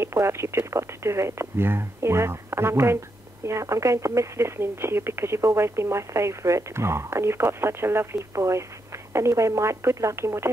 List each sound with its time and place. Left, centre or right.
0.0 s speech: right